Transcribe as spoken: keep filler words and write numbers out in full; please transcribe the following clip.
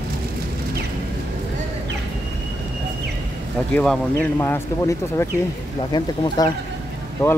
Aquí vamos, miren más, qué bonito se ve aquí la gente, cómo está. Toda